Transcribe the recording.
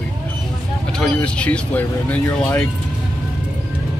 I told you it's cheese flavor, and then you're like,